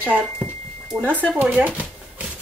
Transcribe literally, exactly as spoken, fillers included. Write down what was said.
Echar una cebolla.